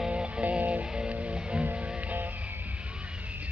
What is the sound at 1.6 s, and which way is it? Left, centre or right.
Music, right.